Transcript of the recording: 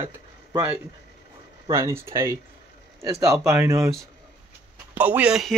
Right in his cave. There's the albinos. But we are here.